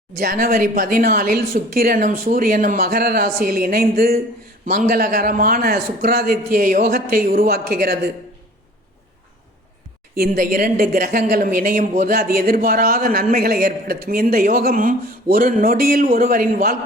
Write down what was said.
ஜனவரி 14 சுக்கிரனும் சூரியனும் மகர ராசியில் இணைந்து மங்களகரமான சுக்ராதித்ய யோகத்தை உருவாக்குகிறது. இந்த இரண்டு கிரகங்களும் இணையும் போது அது எதிர்பாராத நன்மைகளை ஏற்படுத்தும். இந்த யோகம் ஒரு நொடியில் ஒருவரின் வாழ்க்கை.